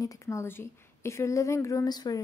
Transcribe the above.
Technology. If your living room is for